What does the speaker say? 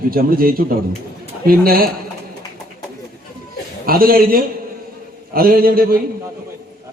നമ്മൾ ജയിച്ചു അവിടെ. പിന്നെ അത് കഴിഞ്ഞ് എവിടെ പോയി?